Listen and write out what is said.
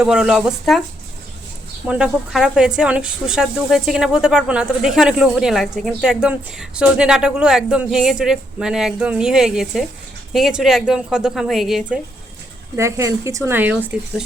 বড় অবস্থা, মনটা খুব খারাপ হয়েছে। অনেক সুস্বাদু হয়েছে কিনা বলতে পারবো না, তবে দেখে অনেক লোভনীয় লাগছে। কিন্তু একদম সজনে ডাঁটাগুলো একদম ভেঙে চুরে, মানে একদম হয়ে গিয়েছে, ভেঙে চুরে একদম খদ্দখাম হয়ে গিয়েছে। দেখেন কিছু নাই এর অস্তিত্ব।